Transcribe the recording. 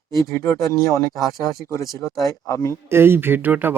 এই ভিডিওটা নিয়ে অনেক হাসাহাসি করেছিল, তাই আমি এই ভিডিওটা।